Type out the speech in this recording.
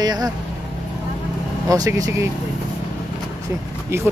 Ha. Oh, sige, sige. Sige. Ikot.